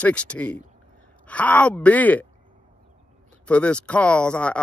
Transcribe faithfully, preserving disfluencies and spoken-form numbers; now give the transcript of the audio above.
sixteen. Howbeit, for this cause I